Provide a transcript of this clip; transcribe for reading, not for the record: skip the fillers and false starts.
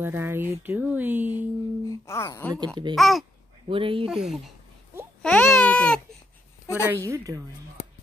What are you doing? Look at the baby. What are you doing? What are you doing? What are you doing?